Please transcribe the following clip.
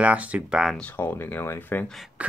Elastic bands holding it or anything.